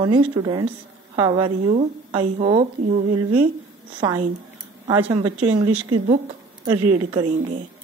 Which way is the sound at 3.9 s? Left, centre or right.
Centre.